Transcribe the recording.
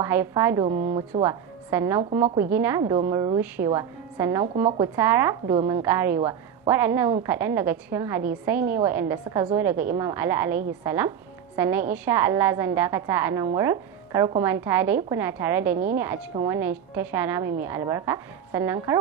Haifa domin mutuwa, sannan kuma ku gina domin rushewa, sannan kuma ku tara domin ƙarewa. Waɗannan kaɗan daga cikin hadisai ne waɗanda suka zo daga Imam Ali alaihi salam. Sannan insha Allah zan dakata a nan wurin. Kar ku manta dai kuna tare da ni ne a cikin wannan tasha namu mai albarka. Sannan kar.